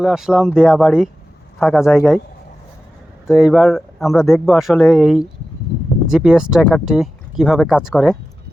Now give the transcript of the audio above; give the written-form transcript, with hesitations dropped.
চলে আসলাম দিয়াবাড়ি ফাঁকা জায়গায়। তো এইবার আমরা দেখব আসলে এই জিপিএস ট্র্যাকারটি কিভাবে কাজ করে।